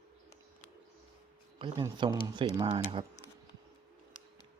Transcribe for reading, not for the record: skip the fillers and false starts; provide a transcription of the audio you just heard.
ก็จะเป็นทรงเสมานะครับ